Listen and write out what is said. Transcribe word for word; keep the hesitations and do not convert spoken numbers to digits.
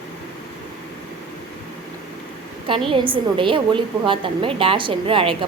கண் லென்ஸினுடைய ஒளிபுகாத்தன்மை டேஷ் என்று அழைக்க.